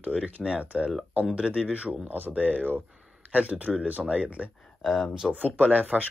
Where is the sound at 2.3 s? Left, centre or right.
Right.